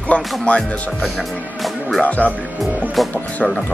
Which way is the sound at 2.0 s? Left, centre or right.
Left.